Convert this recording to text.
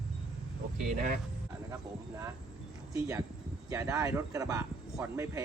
โอเคนะฮะนะครับผมนะ ที่อยากจะได้รถกระบะผ่อนไม่แพ